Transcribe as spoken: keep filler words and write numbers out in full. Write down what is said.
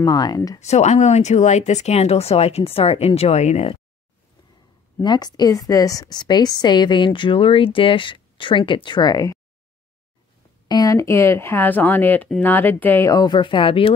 Mind. So I'm going to light this candle so I can start enjoying it. Next is this space-saving jewelry dish trinket tray. And it has on it, "Not a day over fabulous."